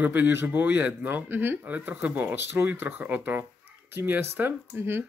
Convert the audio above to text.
Mogę powiedzieć, że było jedno, ale trochę było o strój, trochę o to, kim jestem.